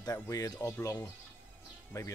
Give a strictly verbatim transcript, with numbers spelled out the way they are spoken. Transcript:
That weird oblong, maybe.